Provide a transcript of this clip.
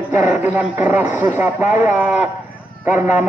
Dengan keras susah payah karena.